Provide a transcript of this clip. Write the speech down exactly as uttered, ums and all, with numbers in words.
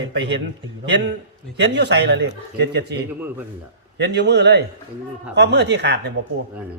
ไปเห็นเห็นเห็นอยู่ใส่ละเลขเจ็ดเจ็ดสี่ เห็นอยู่มือเพิ่นล่ะ เห็นอยู่มือเลย เห็นอยู่มือภาพ ข้อมือที่ขาดเนี่ยบ่ปู นั่นน่ะ